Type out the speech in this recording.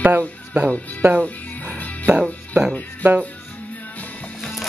Bounce, bounce, bounce, bounce, bounce, bounce.